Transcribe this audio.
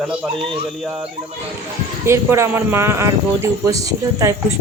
এরপর আমার মা আর বৌদি উপোস ছিল, তাই।